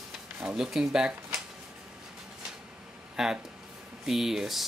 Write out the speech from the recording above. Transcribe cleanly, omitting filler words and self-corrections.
Now looking back at the